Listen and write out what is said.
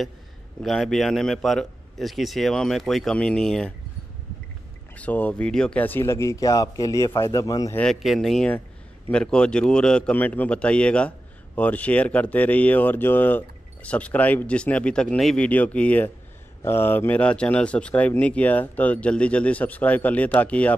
गाय ब्याने में, पर इसकी सेवा में कोई कमी नहीं है। सो वीडियो कैसी लगी, क्या आपके लिए फ़ायदेमंद है कि नहीं है, मेरे को ज़रूर कमेंट में बताइएगा और शेयर करते रहिए। और जो सब्सक्राइब जिसने अभी तक नई वीडियो की है, मेरा चैनल सब्सक्राइब नहीं किया तो जल्दी जल्दी सब्सक्राइब कर लिए ताकि आप।